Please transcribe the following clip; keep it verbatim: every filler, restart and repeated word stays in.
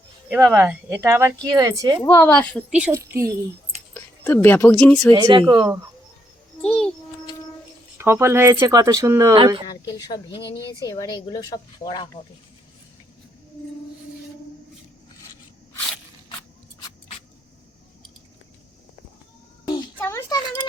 এ বাবা, এটা আবার কি হয়েছে? ও বাবা, সত্যি সত্যি তো ব্যাপক জিনিস এই হয়েছে। দেখো, ফপল হয়েছে কত সুন্দর। নারকেল সব ভেঙে নিয়েছে, এবারে এগুলো সব করা হবে। চামচটা নেবে।